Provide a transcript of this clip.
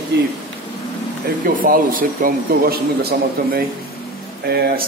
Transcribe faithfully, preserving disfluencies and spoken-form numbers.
Que é o que eu falo sempre, que eu gosto muito dessa moto também. É,